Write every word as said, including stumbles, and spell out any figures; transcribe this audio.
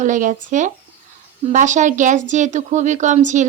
চলে গেছে। বাসার গ্যাস যেহেতু খুবই কম ছিল।